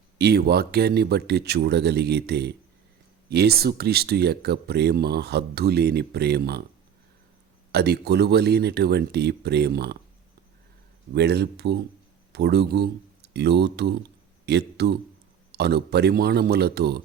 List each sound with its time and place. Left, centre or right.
0.2 s speech: right
7.7 s speech: right
11.1 s speech: right